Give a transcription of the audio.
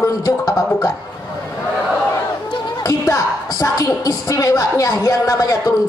Telunjuk apa bukan? Kita saking istimewanya yang namanya telunjuk.